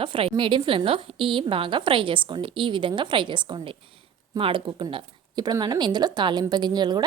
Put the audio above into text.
Medium ఫ్లేమ్లో ఈ బాగా ఫ్రై చేసుకోండి. ఈ విధంగా ఫ్రై చేసుకోండి మాడుకోకుండా. ఇప్పుడు మనం ఇందులో తాలింపు గింజలు కూడా.